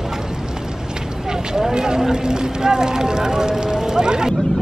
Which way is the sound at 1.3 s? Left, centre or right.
Right.